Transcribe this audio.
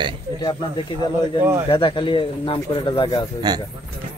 এটা আপনার দেখে গেল ওই যে বেদাখালী নাম করে একটা জায়গা আছে, ওই জায়গা।